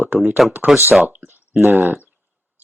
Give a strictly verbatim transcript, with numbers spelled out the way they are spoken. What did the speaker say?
ตรงนี้ต้องทดสอบนะ